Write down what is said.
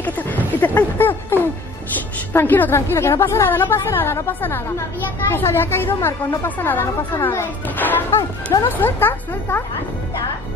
Ay, ay, ay. Shh, shh, tranquilo, tranquilo, que no pasa nada, no pasa nada, no pasa nada. Que se había caído Marcos, no pasa nada, no pasa nada. Ay, no, no, suelta, suelta.